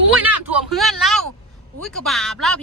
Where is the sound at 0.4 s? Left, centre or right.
Centre.